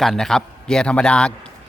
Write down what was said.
กันนะครับ เกียร์ธรรมดา